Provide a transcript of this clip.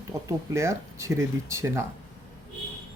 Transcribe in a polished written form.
তত প্লেয়ার ছেড়ে দিচ্ছে না।